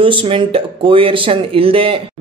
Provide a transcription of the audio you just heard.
ಇಂಡ್ಯೂಸ್ಮೆಂಟ್, coercion ಇಲ್ಲದೆ.